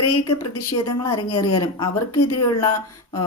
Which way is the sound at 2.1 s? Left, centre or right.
Left.